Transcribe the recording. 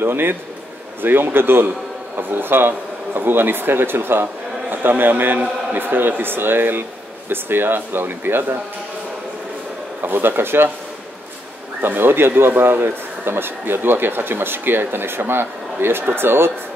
לאוניד, זה יום גדול עבורך, עבור הנבחרת שלך. אתה מאמן נבחרת ישראל בשחייה לאולימפיאדה. עבודה קשה, אתה מאוד ידוע בארץ, אתה ידוע כאחד שמשקיע את הנשמה ויש תוצאות.